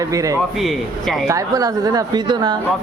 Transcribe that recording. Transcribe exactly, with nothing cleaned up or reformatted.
P रे. Coffee आहे, चाय. काय पण असू दे ना, पितो ना. कॉफी.